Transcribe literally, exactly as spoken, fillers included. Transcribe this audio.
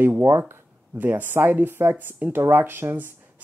Work, their side effects, interactions,